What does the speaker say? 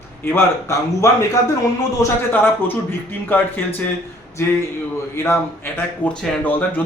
এবার গাঙ্গুবার মেকারদের অন্য দোষ আছে, তারা প্রচুর ভিকটিম কার্ড খেলছে যে এরা অ্যাটাক করছে and all that.